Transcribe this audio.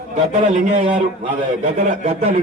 గద్దల లింగయ్య గారు, అదే గద్ద.